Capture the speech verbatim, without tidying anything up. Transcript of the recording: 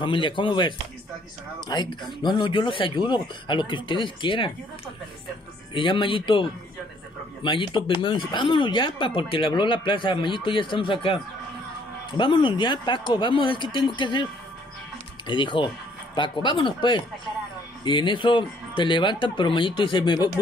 Familia, ¿cómo ves? Ay, no, no, yo los ayudo a lo que ustedes quieran. Y ya Mayito, Mayito primero dice, vámonos ya, pa, porque le habló la plaza, Mayito, ya estamos acá. Vámonos ya, Paco, vamos, es que tengo que hacer. Le dijo Paco, vámonos pues. Y en eso te levantan, pero Mayito dice, me voy.